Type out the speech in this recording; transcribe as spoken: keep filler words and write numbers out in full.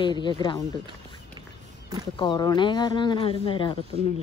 Area ground. ഇപ്പോൾ corona കാരണം അങ്ങനെ ആരും വരാറൊന്നുമില്ല.